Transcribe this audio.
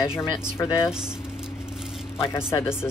Measurements for this. Like I said, this is